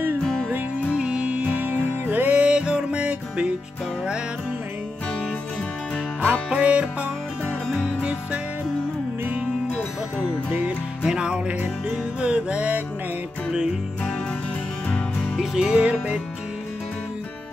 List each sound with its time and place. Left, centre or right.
0.9 s music: right
6.2 s music: right
11.1 s music: centre
14.9 s music: left
15.3 s music: centre
15.8 s music: right